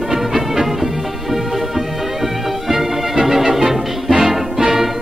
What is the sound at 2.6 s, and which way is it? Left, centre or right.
Music, centre.